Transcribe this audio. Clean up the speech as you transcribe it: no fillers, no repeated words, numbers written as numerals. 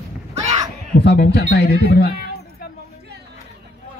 Một pha bóng chạm tay đến từ Văn Huệ.